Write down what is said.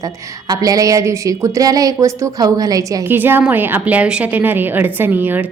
आपल्याला या दिवशी कुत्र्याला एक वस्तू खाऊ घालायची आहे की ज्यामुळे आपल्या आयुष्यात येणारे अडचणी.